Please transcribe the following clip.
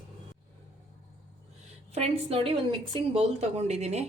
Friends ನೋಡಿ, ಒಂದು mixing bowl ತೊಗೊಂಡಿದ್ದೀನಿ.